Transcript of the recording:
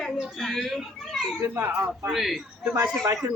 Two, ขึ้นมาเอาไป three. ขึ้นมาใช่ไหมขึ้น